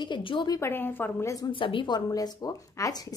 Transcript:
ठीक है, जो भी पढ़े हैं फॉर्मूलेज उन सभी फॉर्मूलेज को आज।